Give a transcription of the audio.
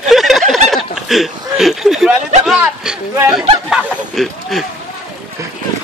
Dua telat.